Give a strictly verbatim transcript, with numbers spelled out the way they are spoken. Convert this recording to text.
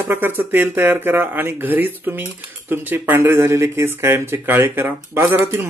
प्रकारचं तेल तयार करा आणि घरीच तुम्ही तुमचे पांढरे झालेले केस कायमचे काळे करा. बाजारातील.